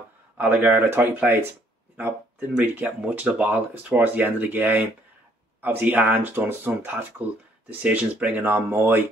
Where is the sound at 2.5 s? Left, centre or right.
Right.